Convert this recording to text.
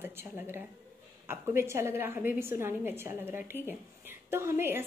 अच्छा लग रहा है, आपको भी अच्छा लग रहा है, हमें भी सुनाने में अच्छा लग रहा है, ठीक है। तो हमें।